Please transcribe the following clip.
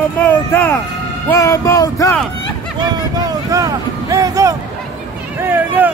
One more time. One more time. One more time. Hands up. Hands up.